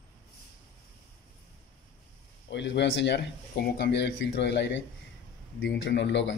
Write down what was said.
Hoy les voy a enseñar cómo cambiar el filtro del aire de un Renault Logan.